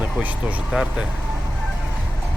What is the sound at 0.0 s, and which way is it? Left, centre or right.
Speech, centre.